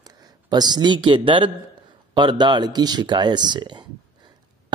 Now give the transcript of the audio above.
पसली के दर्द और दाढ़ की शिकायत से।